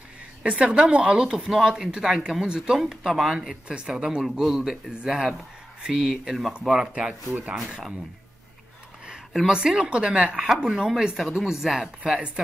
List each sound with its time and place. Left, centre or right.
0.4 s speech: right
2.8 s speech: centre
3.6 s speech: centre
9.0 s a sound: centre
9.5 s speech: centre